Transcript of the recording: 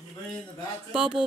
Bubble